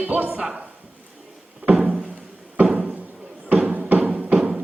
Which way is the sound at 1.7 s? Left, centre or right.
Centre.